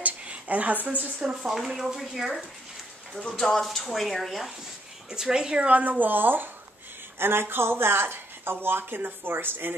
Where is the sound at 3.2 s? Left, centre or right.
Centre.